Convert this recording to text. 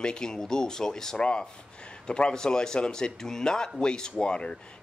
Making wudu, so israf. The Prophet ﷺ said, do not waste water.